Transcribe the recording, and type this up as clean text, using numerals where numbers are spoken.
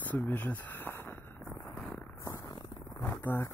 Бежит. Вот так.